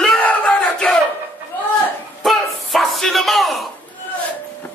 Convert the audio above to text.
L'œuvre de Dieu peut facilement.